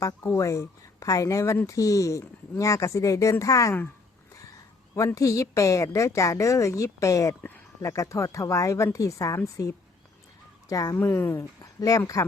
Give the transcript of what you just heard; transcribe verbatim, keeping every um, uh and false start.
ป่ากล้วย ภายในวันที่ย่าก็สิได้เดินทาง วันที่ยี่แปดเด้อจ้าเด้อยี่แปดแล้วก็ทอดถวายวันที่สามสิบ จ้ามือแรมคำ